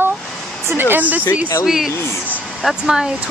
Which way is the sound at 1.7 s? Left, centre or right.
Centre.